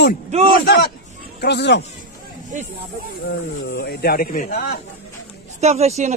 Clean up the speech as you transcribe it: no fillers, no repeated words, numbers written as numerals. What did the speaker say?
Dun. Cross jrong. Eh, da de kme. Stop sa sien.